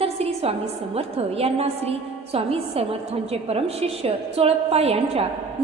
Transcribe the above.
तर श्री स्वामी समर्थ यांना श्री स्वामी समर्थांचे परमशिष्य चोळप्पा यांच्या.